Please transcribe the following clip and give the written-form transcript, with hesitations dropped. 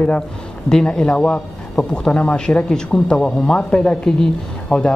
ده. دینه علاوه په پښتنه معاشره کې چې کوم توهمات پیدا کیږي او د.